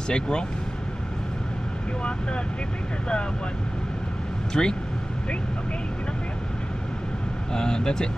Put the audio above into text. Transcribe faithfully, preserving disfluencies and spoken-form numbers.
Egg roll. You want the three piece or the one? Three? Three? Okay, you enough for you? Uh, that's it.